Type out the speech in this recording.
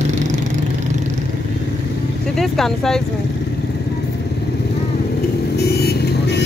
See, this can size me.